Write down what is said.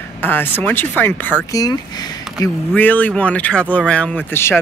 So once you find parking, you really want to travel around with the shuttle.